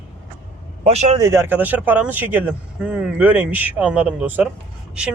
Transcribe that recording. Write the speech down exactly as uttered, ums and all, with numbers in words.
Başarılı dedi arkadaşlar. Paramız çekildi. Hmm, böyleymiş. Anladım dostlarım. Şimdi